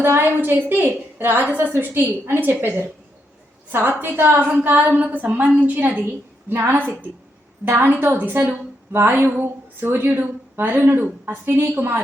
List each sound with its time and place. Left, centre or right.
0.0 s a woman's voice: right